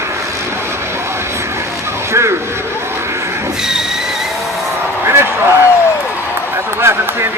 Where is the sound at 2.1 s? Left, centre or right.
Right.